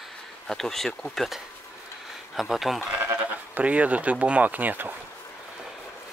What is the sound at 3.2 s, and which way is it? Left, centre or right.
Speech, right.